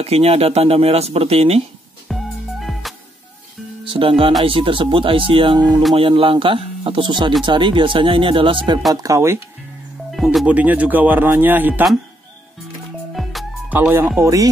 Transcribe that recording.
Kakinya ada tanda merah seperti ini. Sedangkan IC tersebut IC yang lumayan langka atau susah dicari. Biasanya ini adalah spare part KW. Untuk bodinya juga warnanya hitam. Kalau yang ori